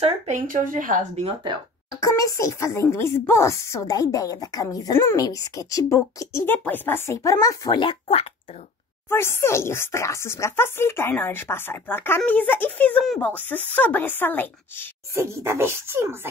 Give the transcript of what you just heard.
Serpente de Hazbin Hotel. Eu comecei fazendo o esboço da ideia da camisa no meu sketchbook e depois passei para uma folha 4. Forcei os traços para facilitar na hora de passar pela camisa e fiz um bolso sobressalente. Em seguida, vestimos a